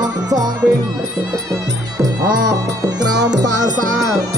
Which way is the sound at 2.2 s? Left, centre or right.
Right.